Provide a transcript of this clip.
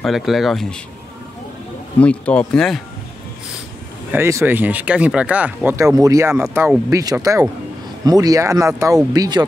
Olha que legal, gente. Muito top, né? É isso aí, gente. Quer vir pra cá? Hotel Muriá Natal Beach Hotel? Muriá Natal Beach Hotel.